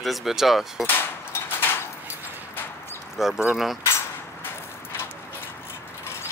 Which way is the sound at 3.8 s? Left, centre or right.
Left.